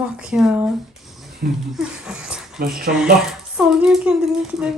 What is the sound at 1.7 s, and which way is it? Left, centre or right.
Speech, centre.